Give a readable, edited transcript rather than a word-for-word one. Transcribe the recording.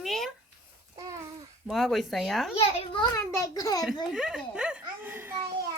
뭐 하고 있어요? 예, 이번엔 내가 해볼게. 아니다.